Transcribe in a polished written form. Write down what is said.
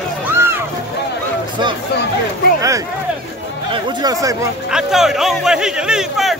What's up? Hey, what you gotta say, bro? I told you the only way he can leave first.